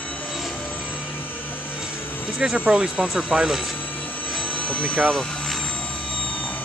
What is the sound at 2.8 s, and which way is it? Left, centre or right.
Speech, centre.